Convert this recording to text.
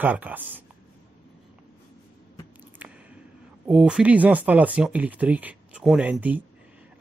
carcasse. وفي les installations électriques تكون عندي.